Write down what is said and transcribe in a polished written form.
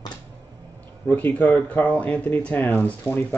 Rookie card, Karl Anthony Towns, 25.